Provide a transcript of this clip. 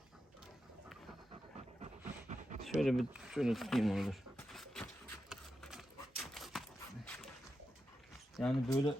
Şöyle tutayım onu, dur. Yani böyle.